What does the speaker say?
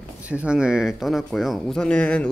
세상을 떠났고요. 우선은.